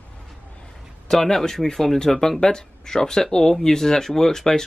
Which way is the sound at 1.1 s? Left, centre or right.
Centre.